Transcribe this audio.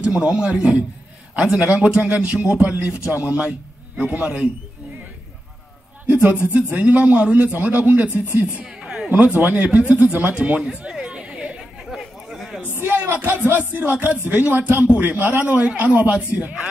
Munhu waMwari, hanzi ndakangotanga ndichingopa lift amwe mai vekumaraini. Idzo tsitsi dzenyu vamwe varume dzamunoda kunge tsitsitsi munodziwanepi? Tsitsi dzemadhimoni. Siyai vakadzi vasiri vakadzi venyu vatambure, Mwari anovabatsira.